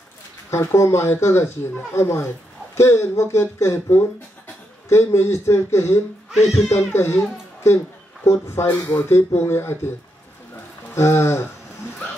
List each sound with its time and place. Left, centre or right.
0.5 s speech: left
11.0 s speech: left